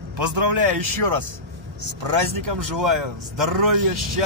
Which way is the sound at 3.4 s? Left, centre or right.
Right.